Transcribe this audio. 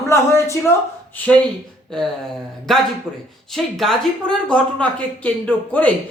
হামলা হয়েছিল সেই গাজীপুরে। সেই গাজীপুরের ঘটনাকে কেন্দ্র করে।